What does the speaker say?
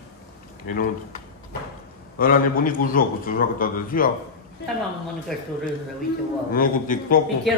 E înăuntru. Ăla nebunit cu jocul, se joacă toată ziua. Hai, mamă, mănâncă și tu râză, uite, wow. Nu cu TikTok-ul.